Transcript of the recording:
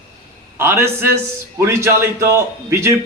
RSS পরিচালিত BJP.